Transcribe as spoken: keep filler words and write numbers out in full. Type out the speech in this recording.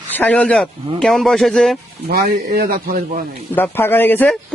শাহিওয়াল জাত। কেমন বয়স হয়েছে? ভাই, এ দাঁত ফাঁকা পড়া নেই। দাঁত ফাঁকা হয়ে গেছে।